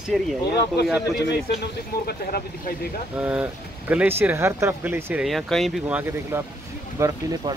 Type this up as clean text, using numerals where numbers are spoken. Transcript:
Glacier ही है यहाँ, कोई आपको जमीन नवदीप मोर का चेहरा भी दिखाई देगा। ग्लेशियर हर तरफ ग्लेशियर है, यहाँ कहीं भी घुमा के देख लो आप, बर्फीले पहाड़।